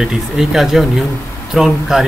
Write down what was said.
এই কাজেও নিয়ন্ত্রণকারী।